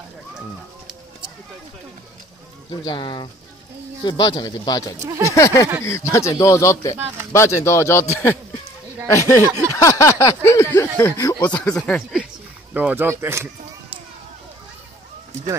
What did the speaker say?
うん。ズムちゃん。そればあちゃんが言って、ばあちゃんに。ばあちゃんにどうぞって。ばあちゃんにどうぞって。おさるさん。どうぞって。言ってない。